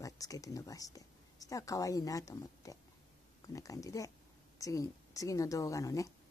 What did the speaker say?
つけて伸ばして、そしたら可愛いなと思って、こんな感じで次の動画のね。